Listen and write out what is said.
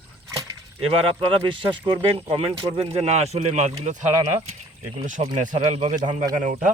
এবার আপনারা বিশ্বাস করবেন, কমেন্ট করবেন যে না আসলে মাছগুলো ছাড়া না, এগুলো সব ন্যাচারালভাবে ধান বাগানে ওঠা।